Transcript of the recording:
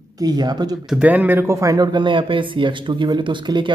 कि यहाँ पे जो तो then मेरे को फाइंड आउट करना है यहाँ पे CX2 की वैल्यू। तो उसके लिए क्या